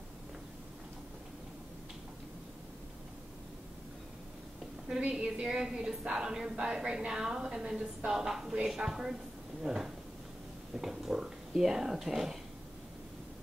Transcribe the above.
Would it be easier if you just sat on your butt right now and then just fell back, laid backwards? Yeah. It can work. Yeah, okay.